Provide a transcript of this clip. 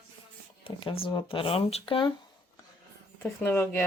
Taka złota rączka. Technologia.